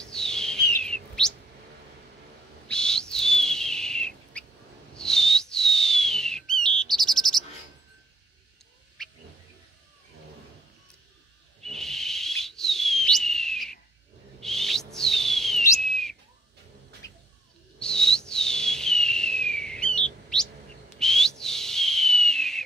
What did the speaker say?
(no speech)